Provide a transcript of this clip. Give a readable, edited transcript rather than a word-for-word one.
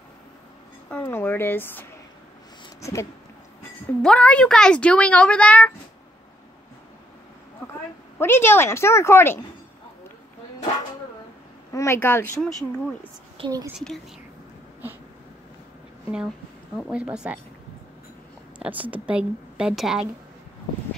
I don't know where it is. It's like a... What are you guys doing over there? Okay. What are you doing? I'm still recording. Oh my god, there's so much noise. Can you see down there? No. Oh, what's that? That's the big bed tag.